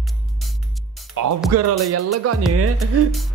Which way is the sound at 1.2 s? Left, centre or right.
Right.